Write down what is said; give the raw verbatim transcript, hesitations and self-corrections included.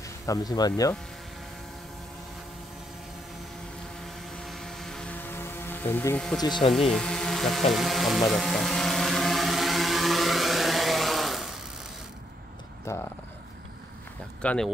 잠시만요. 랜딩 포지션이 약간 안 맞았다. 됐다. 약간의.